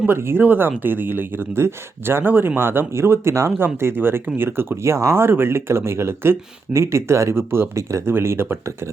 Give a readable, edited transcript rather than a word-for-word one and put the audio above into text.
20ஆம் தேதியில இருந்து ஜனவரி மாதம் 24ஆம் தேதி வரைக்கும் இருக்கக்கூடிய 6 வெள்ளிக்கிழமைகளுக்கு நீட்டித்து அறிவிப்பு அப்படிங்கிறது வெளியிடப்பட்டிருக்கிறது.